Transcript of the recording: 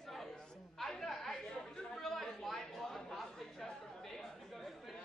I just realized why all the top chests are fixed because.